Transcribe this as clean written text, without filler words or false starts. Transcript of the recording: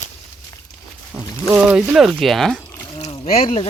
இவ்வளோ இதில் இருக்கு. வேரில்.